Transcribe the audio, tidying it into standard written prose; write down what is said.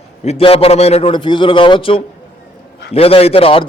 విద్యాపరమైనటువంటి ఫీజులు కావచ్చు, లేదా ఇతర ఆర్థిక.